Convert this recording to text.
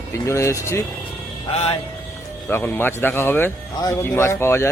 তিনজনে এসেছি। তো এখন মাছ দেখা হবে, কি মাছ পাওয়া যায়।